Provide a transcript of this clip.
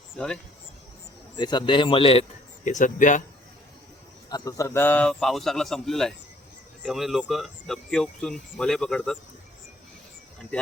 ते सध्या हे मले आहेत. हे सध्या आता सध्या पाऊस चांगला संपलेला आहे, त्यामुळे लोक डबके उपसून मले पकडतात आणि त्या.